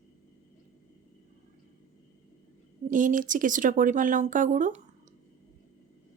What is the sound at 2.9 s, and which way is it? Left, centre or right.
Speech, right.